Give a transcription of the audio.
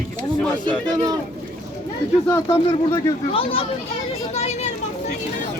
Oğlum marketten al. 2 saatten beri burada geziyorsun. Vallahi bu alacağız daha yeni yani bak sen yeni.